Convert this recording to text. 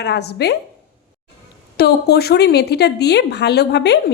আসবে। তো কসুরি মেথিটা দিয়ে ভালোভাবে।